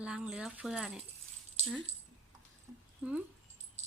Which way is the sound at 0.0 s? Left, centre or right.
Centre.